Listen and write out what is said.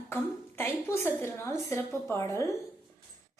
வணக்கம். தைப்பூச திருநாள் சிறப்பு பாடல்.